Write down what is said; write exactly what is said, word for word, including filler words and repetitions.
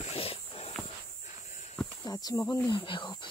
아침 먹었는데 배가 고프.